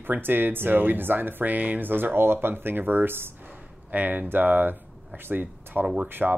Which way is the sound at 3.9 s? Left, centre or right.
Right.